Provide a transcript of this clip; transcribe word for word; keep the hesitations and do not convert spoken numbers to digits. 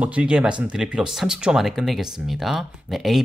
뭐 길게 말씀드릴 필요 없이 삼십 초 만에 끝내겠습니다. 네, A.